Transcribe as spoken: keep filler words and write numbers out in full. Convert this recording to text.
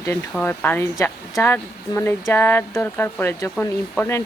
হয়, পানির যা যার মানে যার দরকার পড়ে, যখন ইম্পর্টেন্ট।